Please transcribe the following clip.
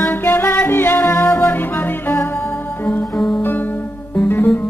Kɛlɛ diyara bori bori la.